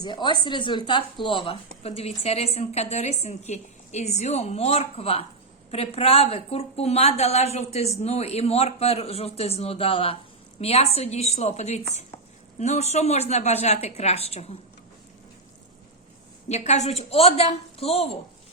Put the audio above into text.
Ось результат плова. Подивіться, рисинка до рисинки, ізюм, морква, приправи, куркума дала жовтизну і морква жовтизну дала. М'ясо дійшло, подивіться. Ну, що можна бажати кращого? Як кажуть, ода плову.